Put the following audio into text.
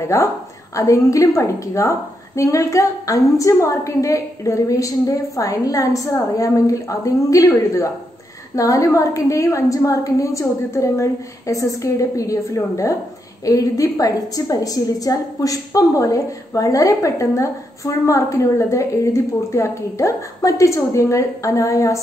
അതെങ്കിലും പഠിക്കുക. നിങ്ങൾക്ക് 5 മാർക്കിന്റെ ഡെറിവേഷന്റെ ഫൈനൽ ആൻസർ അറിയാമെങ്കിൽ അതെങ്കിലും എഴുതുക. 4 മാർക്കിന്റെയും 5 മാർക്കിന്റെയും ചോദ്യോത്തരങ്ങൾ SSKയുടെ PDF-ലുണ്ട്. എഴുതി പഠിച്ച് പരിശീലിച്ചാൽ പുഷ്പം പോലെ വളരെ പെട്ടെന്ന് ഫുൾ മാർക്കിനുള്ളത് എഴുതി പൂർത്തിയാക്കിയിട്ട് മറ്റ് ചോദ്യങ്ങൾ അനായാസം.